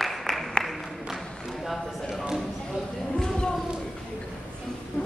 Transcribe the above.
I got this at home.